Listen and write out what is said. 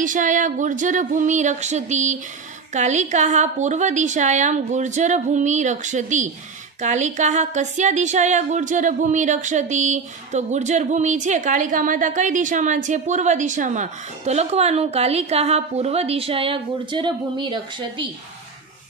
દિશાયા ગુર્જર ભૂમિ રક્ષતિ? કાલિકાઃ પૂર્વ દિશાયામ ગુર્જર ભૂમિ રક્ષતિ. કાલિકાઃ કસ્યા દિશાયા ગુર્જર ભૂમિ રક્ષતિ? તો ગુર્જર ભૂમિ છે, કાલિકા માતા કઈ દિશામાં છે? પૂર્વ દિશામાં. તો લખવાનું કાલિકાઃ પૂર્વ દિશાયા ગુર્જર ભૂમિ રક્ષતિ.